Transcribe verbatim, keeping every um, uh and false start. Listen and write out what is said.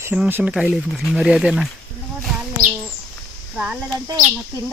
చిన్న చిన్న కాయలు అయిపోయింది అసలు మరి అదేనా? పిండి కూడా రాలేదు, రాలేదంటే ఇంకా పిండి.